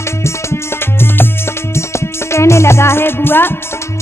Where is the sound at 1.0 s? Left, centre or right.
Left.